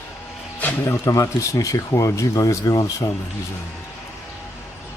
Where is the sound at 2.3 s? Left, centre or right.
Left.